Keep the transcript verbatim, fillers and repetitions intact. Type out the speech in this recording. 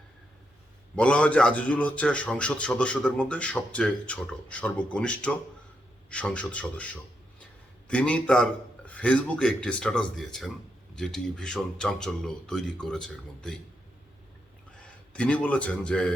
বলা হয় যে আজিজুল হচ্ছে সংসদ সদস্যদের মধ্যে সবচেয়ে ছোট, সর্বকনিষ্ঠ সংসদ সদস্য। তিনি তার ফেসবুকে একটি স্ট্যাটাস দিয়েছেন, যেটি ভীষণ চাঞ্চল্য তৈরি করেছে। এর মধ্যেই তিনি বলেছেন যে।